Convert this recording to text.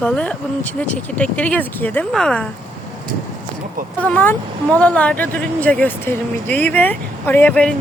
Balı bunun içinde çekirdekleri gözüküyor, değil mi baba? O zaman molalarda durunca gösteririm videoyu ve oraya varınca.